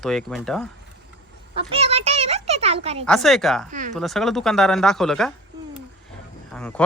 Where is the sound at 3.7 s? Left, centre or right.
Right.